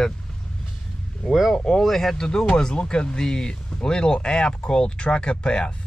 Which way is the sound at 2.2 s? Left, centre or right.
Left.